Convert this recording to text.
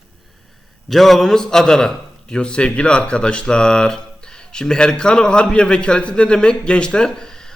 Cevabımız Adana diyor sevgili arkadaşlar. Şimdi Erkan-ı Harbiye vekaleti ne demek gençler?